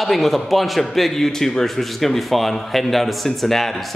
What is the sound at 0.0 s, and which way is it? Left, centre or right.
A man's voice, centre.